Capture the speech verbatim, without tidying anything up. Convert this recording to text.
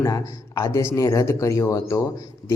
આદેશને રદ કર્યો હતો.